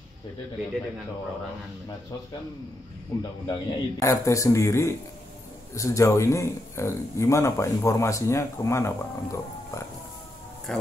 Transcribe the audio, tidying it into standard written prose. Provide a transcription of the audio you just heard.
Beda dengan perorangan. Medsos kan undang-undangnya itu. RT sendiri sejauh ini gimana Pak, informasinya kemana Pak untuk Pak?